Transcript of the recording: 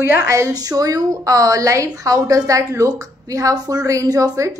Yeah, I'll show you live how does that look. We have full range of it.